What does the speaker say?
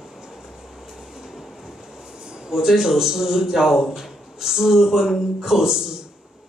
我这首诗叫《斯芬克斯》。